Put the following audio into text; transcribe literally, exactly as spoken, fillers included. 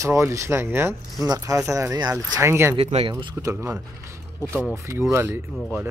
Chiroyli ishlangan. Bundan qarasalaring, hali changi ham ketmagan bu skuterni mana. U tomon figurali, mo'g'ali.